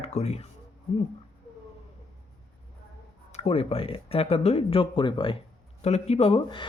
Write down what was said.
করি, করে পাই, 1 আর 2 যোগ করে পাই, তাহলে কি পাবো?